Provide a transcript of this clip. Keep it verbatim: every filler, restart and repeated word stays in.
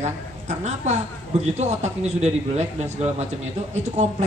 Kan? Karena apa? Begitu otak ini sudah dibelek dan segala macamnya itu, itu kompleks.